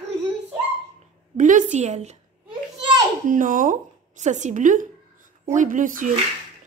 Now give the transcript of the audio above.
Bleu ciel. Non, ça c'est bleu. Oui, bleu ciel.